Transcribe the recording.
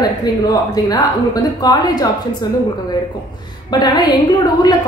இருக்கிறீங்களோ அப்படின்னா உங்களுக்கு வந்து காலேஜ் ஆப்ஷன்ஸ் வந்து உங்களுக்கு அங்கே இருக்கும். பட் ஆனால் எங்களோட ஊரில்.